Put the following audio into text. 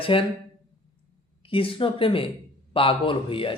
কৃষ্ণ প্রেমে পাগল হইয়াছেন।